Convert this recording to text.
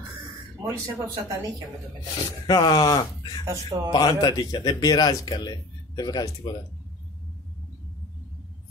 Μόλις έβαψα τα νύχια με το μεταξύ. Πάντα νύχια, δεν πειράζει καλέ. Δεν βγάζει τίποτα.